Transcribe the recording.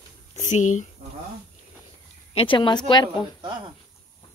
Sí. Ajá. Echan más cuerpo. Ventaja.